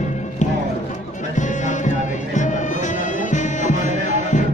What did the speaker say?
और मंच के सामने आ गई है नंबर 2 प्लाटून।